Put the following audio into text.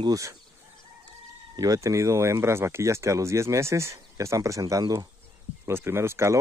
Yo he tenido hembras vaquillas que a los 10 meses ya están presentando los primeros calores.